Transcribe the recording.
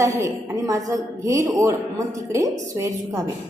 आहे आणि माझं घेईल ओढ, मन तिकडे स्वैर झुकावे.